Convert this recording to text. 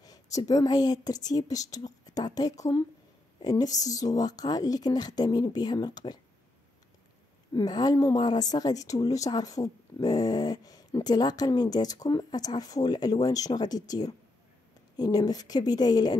تبعوا معايا هاد الترتيب باش تعطيكم نفس الزواقه اللي كنا خدامين بها من قبل. مع الممارسة غادي تولوا تعرفوا انطلاقا من ذاتكم تعرفوا الألوان شنو غادي ديروا، إنما في كبداية لأن.